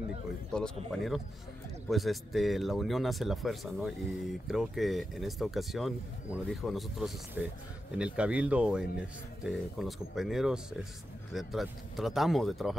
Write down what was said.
Y todos los compañeros, pues la unión hace la fuerza, ¿no? Y creo que en esta ocasión, como lo dijo, nosotros en el Cabildo, con los compañeros, tratamos de trabajar.